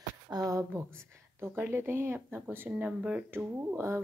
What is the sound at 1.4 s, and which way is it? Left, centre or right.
Speech, right.